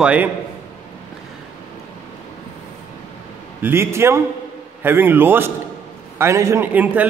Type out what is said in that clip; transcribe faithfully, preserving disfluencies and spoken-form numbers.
Why lithium having lowest ionization enthalpy.